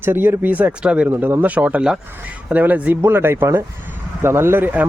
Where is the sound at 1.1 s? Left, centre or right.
Right; by 2.0 s centre.